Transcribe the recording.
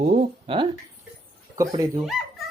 हा, कपडे धुवू.